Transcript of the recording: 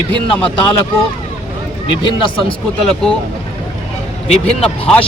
విభిన్న మతాలకు, విభిన్న సంస్కృతులకు, విభిన్న భాష.